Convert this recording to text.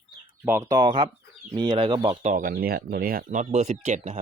บอกต่อครับ มีอะไรก็บอกต่อกันเนี่ยตัวนี้ฮะน็อตเบอร์17นะครับ